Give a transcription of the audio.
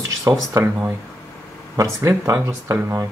Часов стальной. Браслет также стальной.